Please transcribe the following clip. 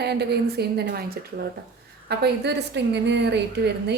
എന്റെ കയ്യിൽ നിന്ന് സെയിം തന്നെ വാങ്ങിച്ചിട്ടുള്ളത് കേട്ടോ. അപ്പോൾ ഇതൊരു സ്ട്രിങ്ങിന് റേറ്റ് വരുന്നത്.